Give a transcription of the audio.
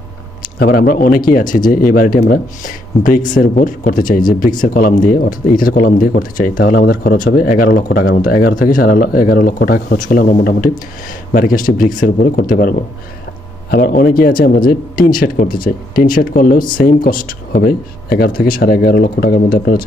আবার আমরা অনেকেই আছি যে এই বাড়িটি আমরা ব্রিক্সের উপর করতে চাই, যে ব্রিক্সের কলাম দিয়ে, অর্থাৎ এইটার কলাম দিয়ে করতে চাই, তাহলে আমাদের খরচ হবে 11 লক্ষ টাকার মতো। 11 থেকে 11.5 লক্ষ টাকা খরচ করলে আমরা মোটামুটি বাড়ির কাজটি ব্রিক্সের উপরে করতে পারবো। আবার অনেকেই আছে আমরা যে টিন শেড করতে চাই, টিন শেড করলেও সেম কস্ট হবে 11 থেকে 11.5 লক্ষ টাকার মধ্যে আপনারা।